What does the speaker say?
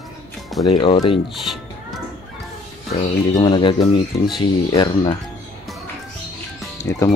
Kulay orange. So hindi ko muna gagamitin si Erna. Ito.